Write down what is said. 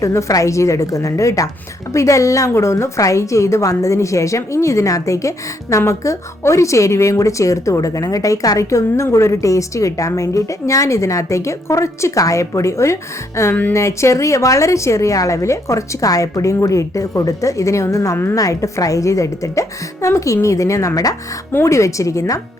ഒന്ന് ഫ്രൈ ചെയ്തെടുക്കുന്നുണ്ട് കേട്ടോ. അപ്പോൾ ഇതെല്ലാം കൂടെ ഒന്ന് ഫ്രൈ ചെയ്ത് വന്നതിന് ശേഷം ഇനി ഇതിനകത്തേക്ക് നമുക്ക് ഒരു ചേരുവയും കൂടെ ചേർത്ത് കൊടുക്കണം കേട്ടോ. ഈ കറിക്കൊന്നും കൂടെ ഒരു ടേസ്റ്റ് കിട്ടാൻ വേണ്ടിയിട്ട് ഞാൻ ഇതിനകത്തേക്ക് കുറച്ച് കായപ്പൊടി, ഒരു ചെറിയ, വളരെ ചെറിയ അളവിൽ കുറച്ച് കായപ്പൊടിയും കൂടി ഇട്ട് കൊടുത്ത് ഇതിനെ ഒന്ന് നന്നായിട്ട് ഫ്രൈ ചെയ്തെടുത്തിട്ട് നമുക്കിനി ഇതിനെ നമ്മുടെ മൂടി വെച്ചിരിക്കുന്ന